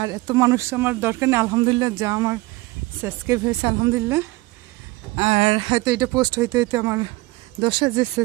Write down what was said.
আর এত মানুষ আমার দরকার নেই, আলহামদুলিল্লাহ যা আমার সাবস্ক্রাইব হয়েছে আলহামদুলিল্লাহ। আর হয়তো এটা পোস্ট হইতে হইতে আমার 10,000।